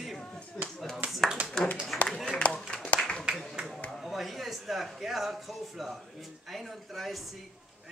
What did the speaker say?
Aber hier ist der Gerhard Kofler mit 31.